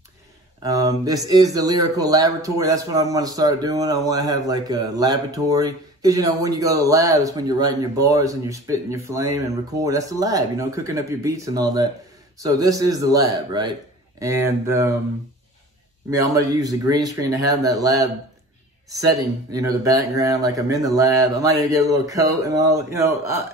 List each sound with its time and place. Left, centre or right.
0.6 s speech: centre
16.1 s speech: centre